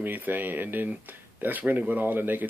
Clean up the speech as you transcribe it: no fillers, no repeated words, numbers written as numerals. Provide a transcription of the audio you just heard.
Anything, and then that's really what all the